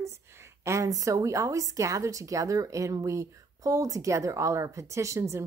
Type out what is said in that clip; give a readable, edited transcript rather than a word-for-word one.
And so we always gather together and we pull together all our petitions and